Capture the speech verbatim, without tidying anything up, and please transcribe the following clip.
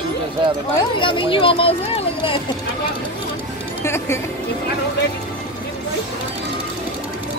Just had a Well, I mean, you almost there. Look at that. I got one. If I don't let it get away from me.